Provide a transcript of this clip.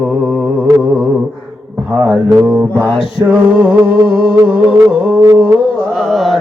ভালোবাসো।